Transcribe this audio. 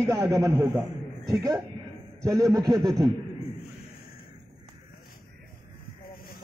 का आगमन होगा, ठीक है। चलिए मुख्य अतिथि।